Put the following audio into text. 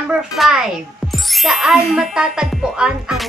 Number 5. Saan matatagpuan ang